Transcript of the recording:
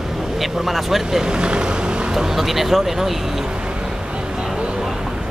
Es por mala suerte. Todo el mundo tiene errores, ¿no? Y